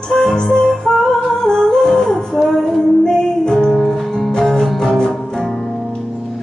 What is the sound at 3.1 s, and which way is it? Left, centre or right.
Music, centre.